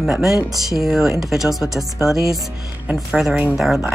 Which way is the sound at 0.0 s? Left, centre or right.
Centre.